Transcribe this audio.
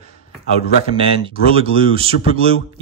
I would recommend Gorilla Glue Super Glue.